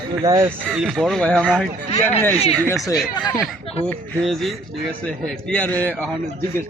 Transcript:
Guys, এই বড় ভাই আমার টিয়া নিয়ে আইছে, ঠিক আছে, খুব ক্রেজি, ঠিক আছে। টিয়ারে এখন জিজ্ঞেস।